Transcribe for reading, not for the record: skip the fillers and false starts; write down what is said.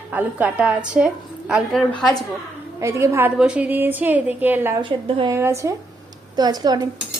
আলু কাটা আছে, আলুটা ভাজবো। এদিকে ভাত বসিয়ে দিয়েছি, এদিকে লাউ সেদ্ধ হয়ে গেছে। তো আজকে অনেক।